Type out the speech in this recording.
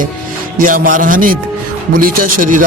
या मारहाणीत मुलीच्या शरीरात.